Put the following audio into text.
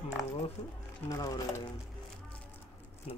3 rose, சின்னதாக ஒரு இந்த.